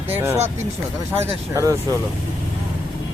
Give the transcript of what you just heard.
150 আর 300, তাহলে 450। 450 হলো।